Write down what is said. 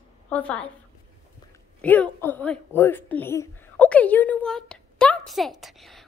Or 5. You are with me. Okay, you know what? That's it.